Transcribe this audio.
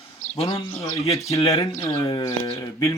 Bunun yetkililerin.